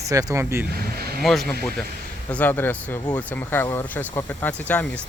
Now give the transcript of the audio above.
Цей автомобіль можна буде за адресою вулиця Михайла Грушевського, 15А, місто.